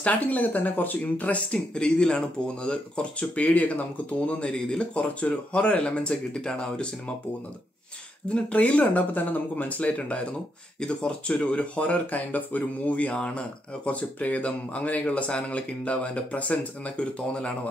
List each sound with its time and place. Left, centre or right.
0.0 s speech: left
8.5 s speech: left